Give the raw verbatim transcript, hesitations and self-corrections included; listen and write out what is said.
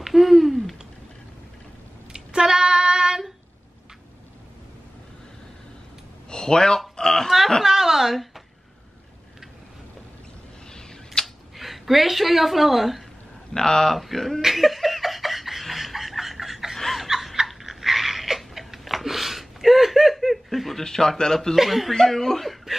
Mm. Ta-da! Well, uh, my flower. Grace, show your flower. Nah, I'm good. I think we'll just chalk that up as a win for you.